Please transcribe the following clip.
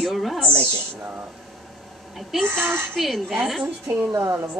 You're up. I like it. No. I think I'll spin, Vanna. That one's peeing on the.